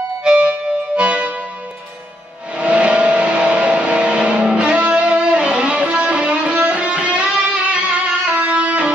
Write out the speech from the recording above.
(no speech)